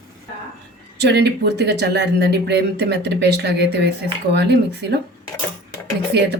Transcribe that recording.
చూడండి, పూర్తిగా చల్లారిందండి. ఇప్పుడు ఏమైతే మెత్తటి పేస్ట్ లాగా అయితే వేసేసుకోవాలి మిక్సీలో. మిక్సీ అయితే.